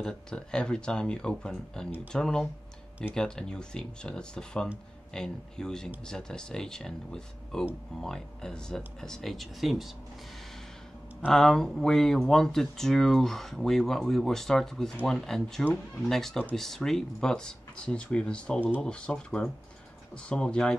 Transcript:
That every time you open a new terminal, you get a new theme. So that's the fun in using ZSH and with Oh My ZSH themes. We wanted to, we were started with 1 and 2. Next up is 3, but since we've installed a lot of software, some of the